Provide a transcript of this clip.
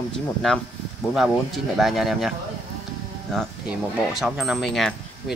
0915 434 973 nha anh em nha. Đó, thì một bộ 650 ngàn.